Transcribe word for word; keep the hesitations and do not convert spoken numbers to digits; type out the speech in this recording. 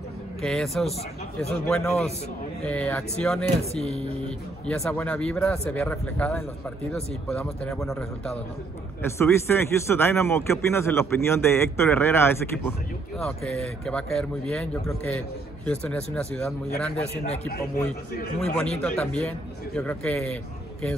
Que esos, esos buenos eh, acciones y, y esa buena vibra se vea reflejada en los partidos y podamos tener buenos resultados, ¿no? Estuviste en Houston Dynamo, ¿qué opinas de la opinión de Héctor Herrera a ese equipo? No, que, que va a caer muy bien. Yo creo que Houston es una ciudad muy grande, es un equipo muy, muy bonito también. Yo creo que, que